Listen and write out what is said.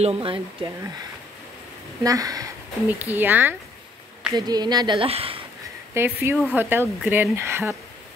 Belum ada. Nah, demikian. Jadi ini adalah review Hotel Grand Hub.